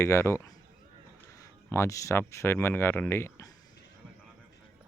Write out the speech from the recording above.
గారు, మాజీ shop chairman గారు అండి.